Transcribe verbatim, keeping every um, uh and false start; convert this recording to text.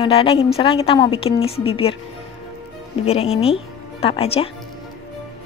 Udah ada, misalkan kita mau bikin nih bibir, bibir yang ini, tap aja.